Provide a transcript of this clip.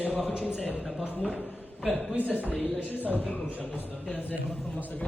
Baxır, kimsə həyətə baxmır. Və bu hissəsində yerləşir sanitar qovşağı dostlar. Bir dənə zəhmət olmasa.